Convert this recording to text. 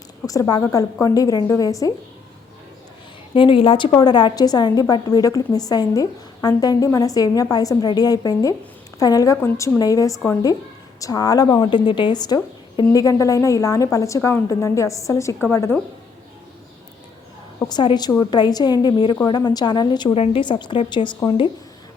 ఒకసారి బాగా కలుపుకోండి ఇవి రెండు వేసి. నేను ఇలాచీ పౌడర్ యాడ్ చేశానండి, but video clip miss అయింది. అంతే అండి, మన సేమియా పాయసం రెడీ అయిపోయింది. ఫైనల్గా కొంచెం నెయ్యి వేసుకోండి, చాలా బాగుంటుంది టేస్ట్. ఎన్ని గంటలైనా ఇలానే పలచగా ఉంటుందండి, అస్సలు చిక్కబడదు. ఒకసారి ట్రై చేయండి మీరు కూడా. మన ఛానల్ని చూడండి, సబ్స్క్రైబ్ చేసుకోండి.